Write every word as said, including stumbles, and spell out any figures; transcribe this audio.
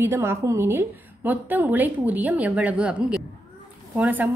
வீதம் ஆகும் எனில் மொத்தம் உழைப்பு ஊதியம் எவ்வளவு அப்படின்னு போன சம்.